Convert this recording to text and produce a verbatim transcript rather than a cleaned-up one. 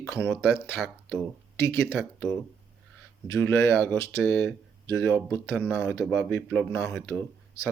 ক্ষমতায় থাকতো, টিকে থাকতো, জুলাই আগস্টে যদি অভ্যুত্থান না হইতো বা বিপ্লব না হইতো।